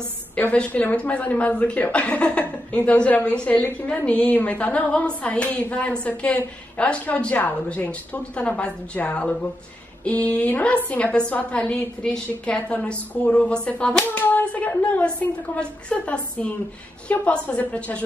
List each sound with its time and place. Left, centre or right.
0.4 s a woman's voice: left
14.0 s a woman's voice: left